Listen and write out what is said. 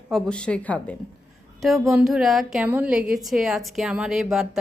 অবশ্যই খাবেন। তো বন্ধুরা, কেমন লেগেছে আজকে আমার এই বার্তা?